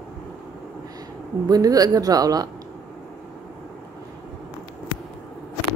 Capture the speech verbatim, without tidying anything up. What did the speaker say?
Benda tu tak gerak pula.